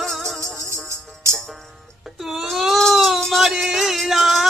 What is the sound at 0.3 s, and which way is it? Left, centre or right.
Music, right.